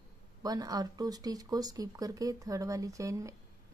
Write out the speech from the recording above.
1 और 2 स्टिच को स्किप करके थर्ड वाली चेन में।